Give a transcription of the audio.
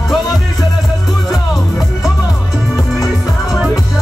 Como dice, les escucho. ¿Cómo?